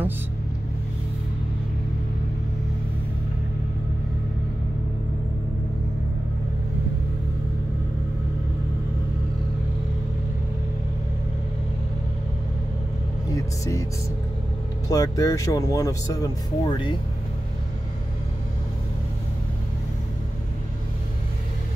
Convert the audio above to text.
Heated seats. Plaque there showing 1 of 740.